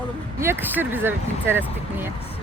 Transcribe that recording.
Yakışır bize bir Pinterest pikniği.